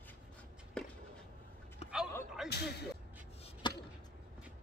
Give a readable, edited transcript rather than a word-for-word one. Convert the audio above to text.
아웃! Nice.